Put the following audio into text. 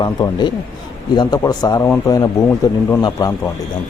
ప్రాంతం అండి. ఇదంతా కూడా సారవంతమైన భూములతో నిండి ఉన్న ప్రాంతం అండి ఇదంతా.